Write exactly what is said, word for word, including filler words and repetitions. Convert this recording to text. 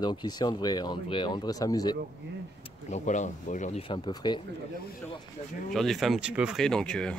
Donc ici on devrait, on devrait, on devrait s'amuser. Donc voilà, bon, aujourd'hui il fait un peu frais. Aujourd'hui il fait un petit peu frais, donc euh,